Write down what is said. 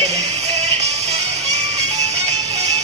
(no speech)